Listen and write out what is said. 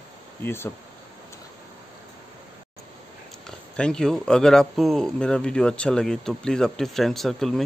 ये सब। Thank you. अगर आपको मेरा वीडियो अच्छा लगे तो प्लीज़ अपने फ्रेंड सर्कल में।